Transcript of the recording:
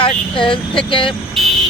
থেকে।